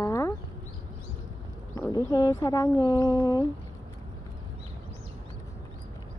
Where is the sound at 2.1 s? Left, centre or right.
Centre.